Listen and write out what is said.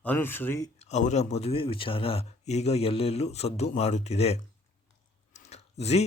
ಅನುಶ್ರೀ ಅವರ ಮದುವೆ ವಿಚಾರ ಈಗ ಎಲ್ಲೆಲ್ಲೂ ಸದ್ದು ಮಾಡುತ್ತಿದೆ. ಝೀ.